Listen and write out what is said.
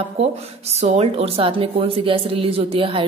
आपको सॉल्ट और साथ में कौन सी गैस रिलीज होती है?